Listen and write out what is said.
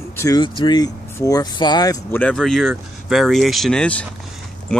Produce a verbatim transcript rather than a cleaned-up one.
Two, three, four, five, whatever your variation is.